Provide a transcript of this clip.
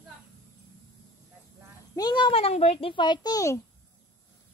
Mingaw man ang birthday party.